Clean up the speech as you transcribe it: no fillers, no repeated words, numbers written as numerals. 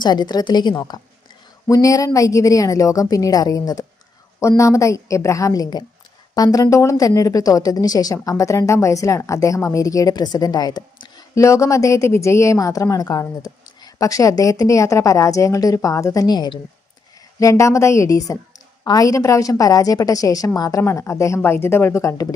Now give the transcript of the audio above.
ചരിത്രത്തിലേക്ക് നോക്കാം. മുന്നേറാൻ വൈകിയവരെയാണ് ലോകം പിന്നീട് അറിയുന്നത്. ഒന്നാമതായി എബ്രഹാം ലിങ്കൻ. 12ഓളം തെരഞ്ഞെടുപ്പിൽ തോറ്റതിനു ശേഷം 52-ാം വയസ്സിലാണ് അദ്ദേഹം അമേരിക്കയുടെ പ്രസിഡന്റായത്. ലോകം അദ്ദേഹത്തെ വിജയിയായി മാത്രമാണ് കാണുന്നത്. പക്ഷേ അദ്ദേഹത്തിന്റെ യാത്ര പരാജയങ്ങളുടെ ഒരു പാത തന്നെയായിരുന്നു. രണ്ടാമതായി എഡീസൺ. 1000 പ്രാവശ്യം പരാജയപ്പെട്ട ശേഷം മാത്രമാണ് അദ്ദേഹം വൈദ്യുത ബൾബ് കണ്ടുപിടിച്ചത്.